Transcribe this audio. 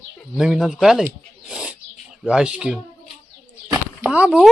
नवीन अजून काय आलंय? आईस्क्रीम.